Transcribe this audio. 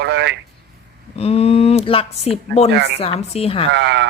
เลย หลักสิบบน 3 4 5